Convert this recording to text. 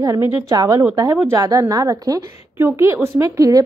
घर में जो चावल होता है वो ज़्यादा ना रखें, क्योंकि उसमें कीड़े।